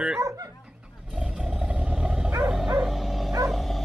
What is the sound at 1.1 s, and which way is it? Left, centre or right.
Roaring cats, centre.